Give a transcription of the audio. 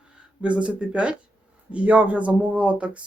Без 25. І я вже замовила таксі.